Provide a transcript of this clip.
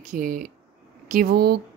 कि वो।